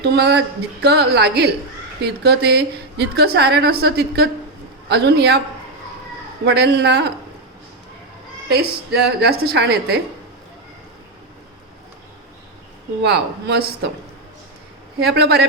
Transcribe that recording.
तुम्हाला जितकं लागेल तितकं ते, जितकं सारण असतं तितकं अजून या वड्यांना टेस्ट जास्त छान येते. वाव, मस्त. हे आपलं बऱ्या.